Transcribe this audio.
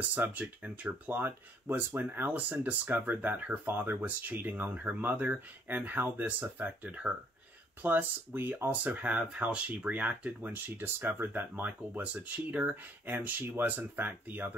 Subject interplot was when Allison discovered that her father was cheating on her mother and how this affected her. Plus, we also have how she reacted when she discovered that Michael was a cheater and she was in fact the other.